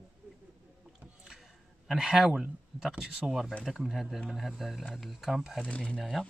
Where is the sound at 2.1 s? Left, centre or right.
Centre.